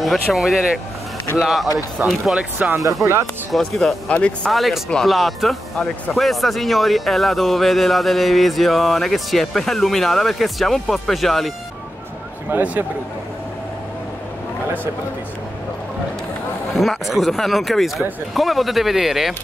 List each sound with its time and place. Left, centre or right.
0.0 s speech: centre
2.0 s speech: right
2.7 s speech: right
3.5 s speech: centre
4.1 s speech: centre
4.5 s speech: centre
12.4 s speech: right
16.7 s speech: centre